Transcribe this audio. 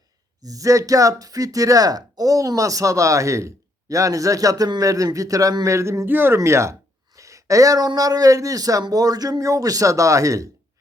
Zekat, fitre olmasa dahil, yani zekatımı verdim, fitremi verdim diyorum ya. Eğer onları verdiysem, borcum yok ise dahil.